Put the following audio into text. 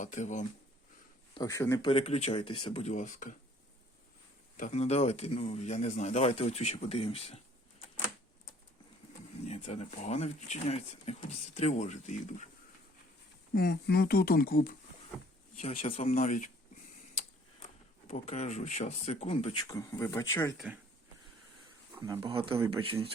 Вам. Так що не переключайтеся, будь ласка. Так, ну давайте, ну я не знаю. Давайте оцю ще подивимося. Ні, це непогано відчиняється. Не хочеться тривожити їх дуже. Ну тут он куб. Я зараз вам навіть покажу. Зараз, секундочку, вибачайте. Набагато вибачень.